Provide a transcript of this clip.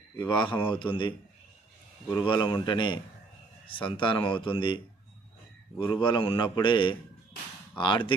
వివాహం అవుతుంది. గురుబలం ఉంటేనే సంతానం అవుతుంది. గురుబలం ఉన్నప్పుడే ఆర్థిక.